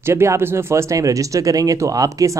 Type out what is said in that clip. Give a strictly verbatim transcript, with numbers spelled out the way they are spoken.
जब भी आप इसमें first time register करेंगे तो आपके सामने।